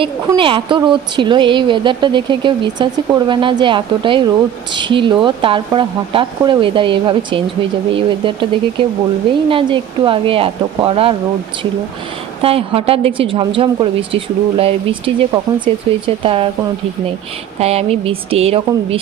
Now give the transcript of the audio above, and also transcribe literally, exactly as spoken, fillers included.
এক্ষুনি এত রোদ ছিল, এই ওয়েদারটা দেখে কেউ বিশ্বাসই করবে না যে এতটাই রোদ ছিল, তারপরে হঠাৎ করে ওয়েদার এভাবে চেঞ্জ হয়ে যাবে। এই ওয়েদারটা দেখে কেউ বলবেই না যে একটু আগে এত কড়া রোদ ছিল। তাই হঠাৎ দেখছি ঝমঝম করে বৃষ্টি শুরু হলো, আর বৃষ্টি যে কখন শেষ হয়েছে তার আর কোনো ঠিক নেই। তাই আমি বৃষ্টি এরকম।